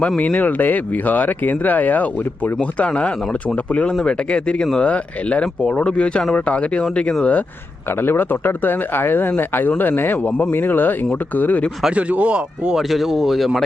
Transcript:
മീനുകളുടെ വിഹാര കേന്ദ്രമായ ഒരു പൊഴിമുഖത്താണ് നമ്മുടെ ചൂണ്ടപ്പുലികൾ ഇന്ന് വേട്ടയ്ക്ക് എത്തിയിരിക്കുന്നത്. എല്ലാവരും പോളോട് ഉപയോഗിച്ചാണ് ഇവിടെ ടാർഗറ്റ് ചെയ്തുകൊണ്ടിരിക്കുന്നത്. കടലിവിടെ തൊട്ടടുത്ത് ആയതുകൊണ്ട് തന്നെ വമ്പൻ മീനുകൾ ഇങ്ങോട്ട് കയറി വരും. അടിച്ചു അടിച്ചു, ഓ ഓ അടിച്ചു അടിച്ചു, ഓ.